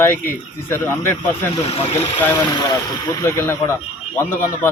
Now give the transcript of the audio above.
స్థాయికి తీశారు. 100% మా గెలుపు ఖాయమని బూత్లోకి వెళ్ళినా కూడా 100కు 100.